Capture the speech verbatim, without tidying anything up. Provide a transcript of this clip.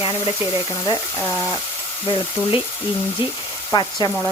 ഞാനിവിടെ ചെയ്തേക്കുന്നത് വെളുത്തുള്ളി, ഇഞ്ചി, പച്ചമുളക്.